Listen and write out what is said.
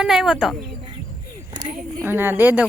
બનાવ્યો તો અને આ દેદો.